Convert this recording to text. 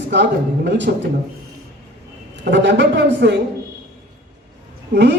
కాదండి, నేను మళ్ళీ చెప్తున్నా. The number two, I'm saying, నీ.